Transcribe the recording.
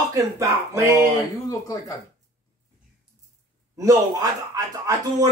Talking about, man? Oh, you look like a... No, I don't want.